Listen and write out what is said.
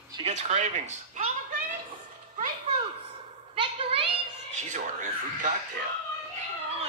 She gets cravings. Pomegranates? Grapefruits? Nectarines? She's ordering a fruit cocktail. Come on.